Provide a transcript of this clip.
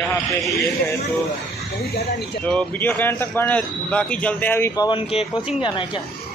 यहाँ पे भी एक है। तो वीडियो के एंड तक बने, बाकी चलते हैं। अभी पवन के कोचिंग जाना है क्या?